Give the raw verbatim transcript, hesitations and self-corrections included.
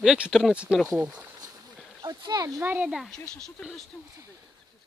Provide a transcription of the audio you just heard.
Я чотирнадцять нарахував. Оце два ряда. Чуєш, а що ти будеш в цьому садити?